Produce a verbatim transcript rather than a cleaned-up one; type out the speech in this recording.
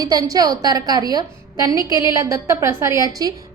त्यांचे अवतार कार्य, त्यांनी केलेला दत्तप्रसार याची.